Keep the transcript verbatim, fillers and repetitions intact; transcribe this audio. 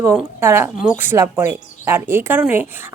এবং তারা মোক্ষ লাভ করে। আর এই কারণে।